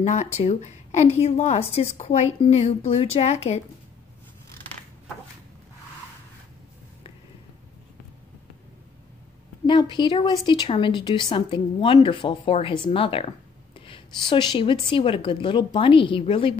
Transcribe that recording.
Not to, and he lost his quite new blue jacket. Now Peter was determined to do something wonderful for his mother, so she would see what a good little bunny he really